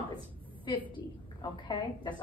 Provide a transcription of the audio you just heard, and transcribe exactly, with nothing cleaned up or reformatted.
It's fifty, okay? That's